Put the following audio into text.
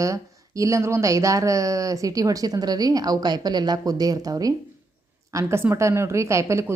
ಇಲ್ಲಂದ್ರೆ ಒಂದು 5-6 ಸೀಟಿ ಹೊಡ್ಸಿತಂದ್ರೆ ರೀ ಅವು ಕಾಯಿಪಲ್ಲೆ ಎಲ್ಲ ಕುದ್ದೇ ಇರ್ತಾವೆ ರೀ. ಅನ್ಕಸ್ಮಟ ನೋಡ್ರಿ ಕಾಯಿಪಲ್ಲೆ.